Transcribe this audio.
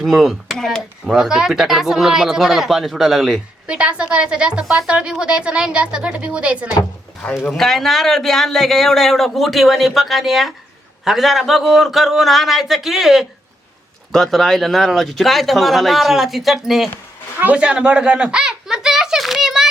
मिळून. मला आता ते पिठाकडे बघूनच मला तोंडाला पाणी सुटायला लागले. पीठ असं करायचं, जास्त पातळ बी होऊ द्यायचं नाही आणि जास्त घट बी होऊ द्यायचं नाही. काय नारळ बी आणलंय का एवढं एवढं गोठी वणी पकानी? हक जरा बघून करून आणायचं की. का तर आईला नारळाची चटणी खाऊ काय तर मला घालायची. नारळाची चटणी भुशान बडगण. मग ते असेच मी.